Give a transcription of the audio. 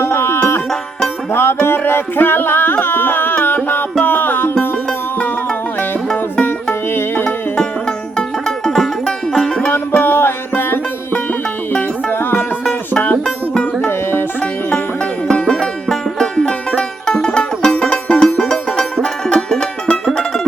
ভবের খেলা না পালময় বুঝিতে, মন বৈরাগী চলছে সাধুর দেশে।